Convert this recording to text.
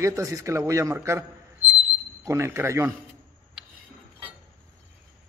Así es que la voy a marcar con el crayón.